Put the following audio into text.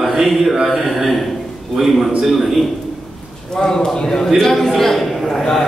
राहें ही राहें हैं, कोई मंजिल नहीं। दिल की।